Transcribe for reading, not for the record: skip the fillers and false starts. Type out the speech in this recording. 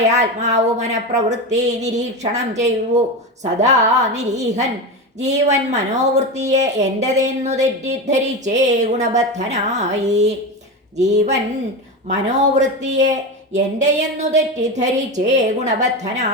ആത്മാവ് മനഃപ്രവൃത്തി നിരീക്ഷണം ചെയ്യൂ സദാ നിരീഹൻ. ജീവൻ മനോവൃത്തിയെ എന്റെതെന്നു തെറ്റിദ്ധരിച്ചേ ഗുണബദ്ധനായി. ജീവൻ മനോവൃത്തിയെ എന്റെയെന്നു തെറ്റിദ്ധരിച്ചേ ഗുണബദ്ധനായി.